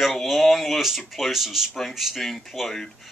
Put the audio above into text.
Got a long list of places Springsteen played.